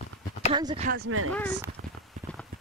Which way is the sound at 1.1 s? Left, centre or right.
Right.